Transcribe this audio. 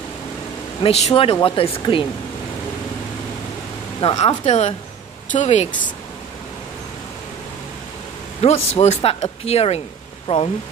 Make sure the water is clean. Now after 2 weeks, roots will start appearing from